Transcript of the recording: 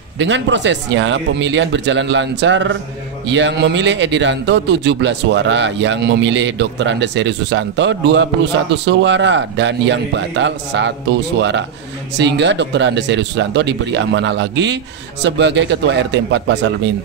Dengan prosesnya, pemilihan berjalan lancar. Yang memilih Edi Ranto 17 suara, yang memilih Dr. Andes Heri Susanto 21 suara, dan yang batal 1 suara. Sehingga Dr. Andes Heri Susanto diberi amanah lagi sebagai Ketua RT 4 Pasar Lintang.